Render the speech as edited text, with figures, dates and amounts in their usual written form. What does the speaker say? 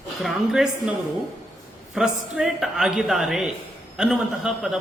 ಕಾಂಗ್ರೆಸ್ನವರು ಫ್ರಸ್ಟ್ರೇಟ್ ಆಗಿದ್ದಾರೆ ಅನ್ನುವಂತಹ ಪದ.